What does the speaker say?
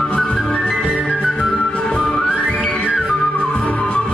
(no speech)